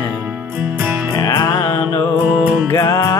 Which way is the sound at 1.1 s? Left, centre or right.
Left.